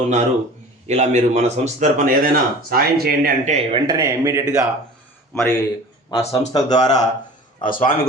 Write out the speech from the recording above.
ఉన్నారు, ఇలా మీరు మన సంస్థ తరపున ఏదైనా సాయం చేయండి అంటే వెంటనే ఇమ్మీడియట్గా మరి మా సంస్థ ద్వారా ఆ స్వామి.